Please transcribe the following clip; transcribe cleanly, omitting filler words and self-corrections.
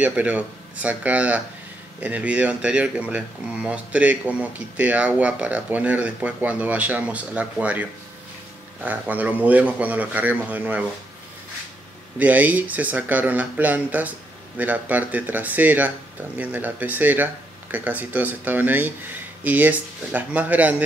Pero sacada en el video anterior que les mostré cómo quité agua para poner después cuando vayamos al acuario, cuando lo mudemos, cuando lo carguemos de nuevo. De ahí se sacaron las plantas de la parte trasera, también de la pecera, que casi todas estaban ahí, y es las más grandes.